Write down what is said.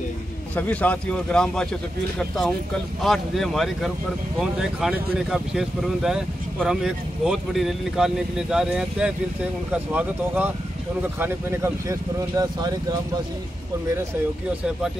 सभी साथियों और ग्रामवासियों से अपील करता हूं, कल 8 बजे हमारे घर पर पहुंच जाए। खाने पीने का विशेष प्रबंध है और हम एक बहुत बड़ी रैली निकालने के लिए जा रहे हैं। तहे दिल से उनका स्वागत होगा और उनका खाने पीने का विशेष प्रबंध है। सारे ग्रामवासी और मेरे सहयोगी और सहपाठी।